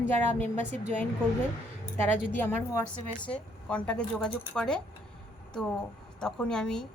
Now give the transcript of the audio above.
যারা membership join করবে তারা যদি আমার হোয়াটসঅ্যাপে এসে কন্ট্যাক্টে যোগাযোগ করে, তো তখনই আমি।